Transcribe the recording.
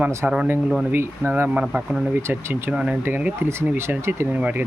మన సరౌండింగ్లోనివి లేదా మన పక్కనున్నవి చర్చించును అని అంటే కనుక తెలిసిన విషయాల నుంచి తెలియని వాటికి.